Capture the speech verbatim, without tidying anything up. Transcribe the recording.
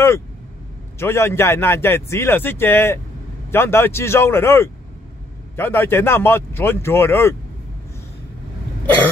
Cho cho dài nàn dài chỉ là xí chè cho tới chi rau là được cho tới chế nào mà chuẩn chuẩn được.